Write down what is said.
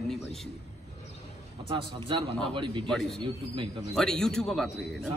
नै भइसक्यो। 50,000 भन्दा बढी भिडियो युट्युबमै? होइन, युट्युबमा मात्रै होइन।